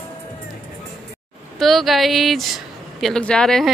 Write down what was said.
तो गाइज ये लोग जा रहे हैं।